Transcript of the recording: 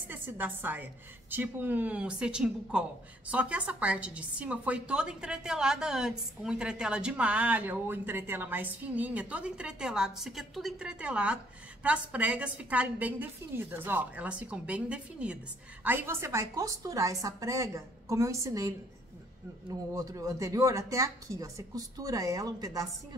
Tecido da saia, tipo um cetim bucol. Só que essa parte de cima foi toda entretelada antes, com entretela de malha ou entretela mais fininha, todo entretelado. Isso aqui é tudo entretelado para as pregas ficarem bem definidas, ó, elas ficam bem definidas. Aí você vai costurar essa prega, como eu ensinei no outro anterior, até aqui, ó. Você costura ela um pedacinho.